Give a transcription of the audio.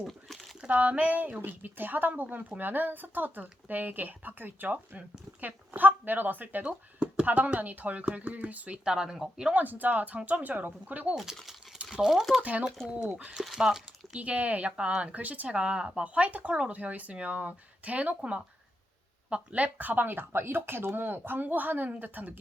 그 다음에 여기 밑에 하단 부분 보면은 스터드 4개 박혀있죠. 이렇게 확 내려놨을 때도 바닥면이 덜 긁힐 수 있다라는 거. 이런 건 진짜 장점이죠, 여러분. 그리고 너무 대놓고 막 이게 약간 글씨체가 막 화이트 컬러로 되어 있으면 대놓고 막 랩 가방이다 막 이렇게 너무 광고하는 듯한 느낌.